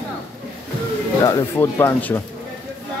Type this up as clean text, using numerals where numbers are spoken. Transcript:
That the food pantry.